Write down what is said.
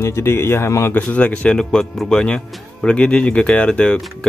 Jadi ya emang agak susah guys ya untuk buat berubahnya. Apalagi dia juga kayak ada.